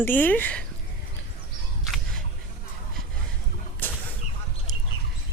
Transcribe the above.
মন্দির।